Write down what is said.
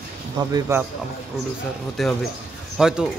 ভাবে বা আমাকে প্রডিউসার হতে হবে। হয়তো।